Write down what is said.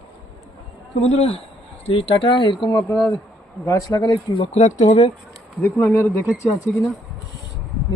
তো বন্ধুরা, তো এই টাটা এরকম আপনারা গাছ লাগালে একটু লক্ষ্য রাখতে হবে। দেখুন আমি আরও দেখাচ্ছি আছে কি না।